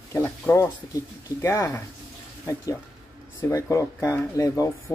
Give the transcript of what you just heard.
Aquela crosta que garra. Aqui, ó. Você vai colocar, levar o